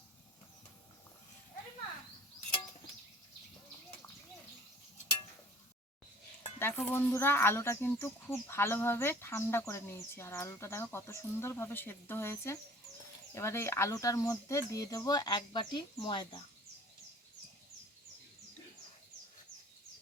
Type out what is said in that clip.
দেখো বন্ধুরা, আলুটা কিন্তু খুব ভালোভাবে ঠান্ডা করে নিয়েছি। আর আলুটা দেখো কত সুন্দরভাবে সেদ্ধ হয়েছে। এবার এই আলুটার মধ্যে দিয়ে দেবো এক বাটি ময়দা।